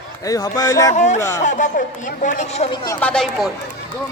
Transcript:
এই হবাই হইলে এক গুলা। সভাপতি বণিক সমিতি মাদারীপুর।